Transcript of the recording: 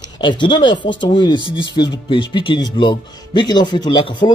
And if today na your first time wey you dey see this Facebook page, PK News Blog, make you no fail to like and follow.